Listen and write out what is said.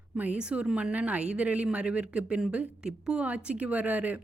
மைசூர் மன்னன் ஐதர் அலி மறைவிற்கு பின்பு திப்பு ஆட்சிக்கு வராரு.